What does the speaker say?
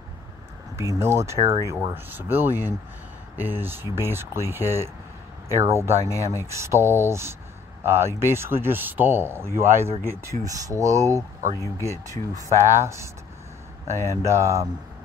Be military or civilian, is you basically hit aerodynamic stalls. You basically just stall. You either get too slow or you get too fast. And